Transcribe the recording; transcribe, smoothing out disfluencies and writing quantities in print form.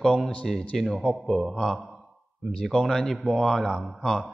讲是真有福报吼，毋是讲咱一般人吼。